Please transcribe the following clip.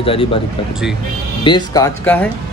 बारीक बारीक जी। बेस कांच का है।